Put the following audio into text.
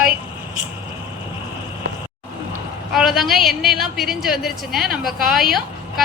அவ்வளோதாங்க, எண்ணெயெல்லாம் பிரிஞ்சு வந்துருச்சுங்க. நம்ம காயும்.